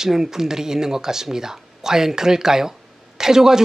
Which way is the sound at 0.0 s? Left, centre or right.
Centre.